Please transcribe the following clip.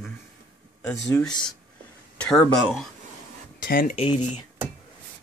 Asus Turbo 1080.